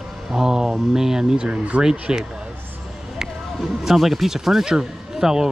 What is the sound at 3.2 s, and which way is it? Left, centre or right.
Music, centre.